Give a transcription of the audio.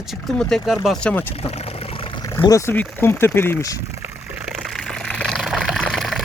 Çıktım mı tekrar basacağım açıktan. Burası bir kum tepeliymiş.